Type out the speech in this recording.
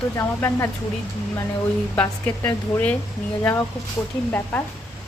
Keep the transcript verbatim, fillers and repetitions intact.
তো জামা প্যান্ট না ঝুড়ি মানে ওই বাস্কেটটা ধরে নিয়ে যাওয়া খুব কঠিন ব্যাপার।